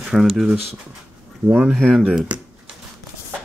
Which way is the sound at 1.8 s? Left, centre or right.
Centre.